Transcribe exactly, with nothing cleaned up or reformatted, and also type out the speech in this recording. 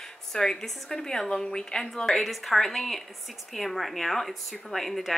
So this is going to be a long weekend vlog. It is currently six p m right now. It's super late in the day.